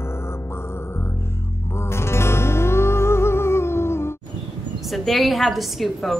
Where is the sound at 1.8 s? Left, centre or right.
Left.